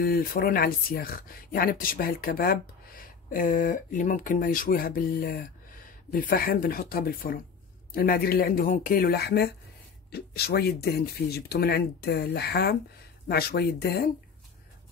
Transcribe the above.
بالفرن على السياخ، يعني بتشبه الكباب اللي ممكن ما يشويها بالفحم، بنحطها بالفرن. المقادير اللي عندي هون كيلو لحمة، شوية دهن فيه، جبته من عند اللحام مع شوية دهن.